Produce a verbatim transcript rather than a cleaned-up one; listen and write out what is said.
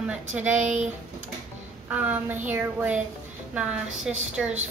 Today I'm here with my sister's.